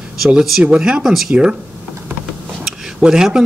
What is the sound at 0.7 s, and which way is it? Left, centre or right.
Speech, centre.